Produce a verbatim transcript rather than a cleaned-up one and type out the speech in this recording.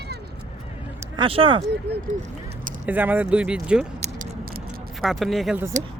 আসো। এই যে আমাদের দুই বিজ্জু পাথর নিয়ে খেলতেছে।